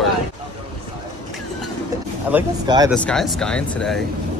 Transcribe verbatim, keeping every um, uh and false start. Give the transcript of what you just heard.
I like the sky. The sky is skying today.